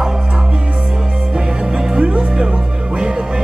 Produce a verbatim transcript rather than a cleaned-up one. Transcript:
Where did the groove go? Where did the